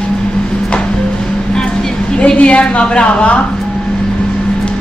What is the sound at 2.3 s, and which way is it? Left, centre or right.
A woman's voice, left.